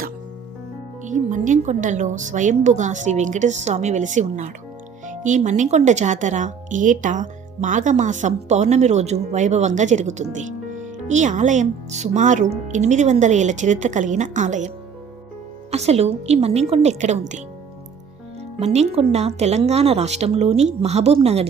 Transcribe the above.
ఈ మన్యంకొండలో స్వయంభుగా శ్రీ వెంకటేశ్వర స్వామి వెలిసి ఉన్నాడు. ఈ మన్యంకొండ జాతర ఏటా మాఘమాసం పౌర్ణమి రోజు వైభవంగా జరుగుతుంది. ఈ ఆలయం సుమారు 800 ఏళ్ల చరిత్ర కలిగిన ఆలయం. అసలు ఈ మన్యంకొండ ఎక్కడ ఉంది? మన్యంకొండ తెలంగాణ రాష్ట్రంలోని మహబూబ్ నగర్.